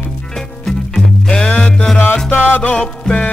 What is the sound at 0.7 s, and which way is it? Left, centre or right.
Music, centre.